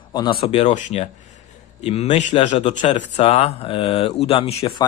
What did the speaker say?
Ona sobie rośnie. I myślę, że do czerwca uda mi się